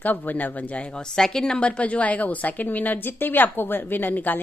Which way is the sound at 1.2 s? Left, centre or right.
Centre.